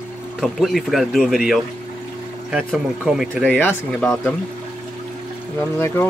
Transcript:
Completely forgot to do a video. Had someone call me today asking about them. And I'm like, oh